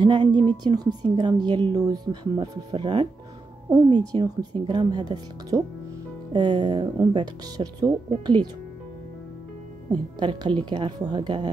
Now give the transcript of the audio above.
هنا عندي 250 غرام ديال اللوز محمر في الفران، و 250 غرام هذا سلقته ومن بعد قشرته وقليته. المهم الطريقة اللي كيعرفوها كاع.